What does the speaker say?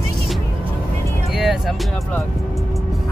Yes, I'm doing a vlog.